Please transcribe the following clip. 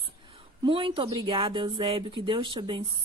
Muito obrigada, Eusébio, que Deus te abençoe.